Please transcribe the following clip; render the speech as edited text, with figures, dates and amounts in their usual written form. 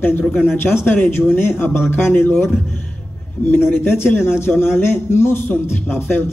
Pentru că în această regiune a Balcanilor, minoritățile naționale nu sunt la fel.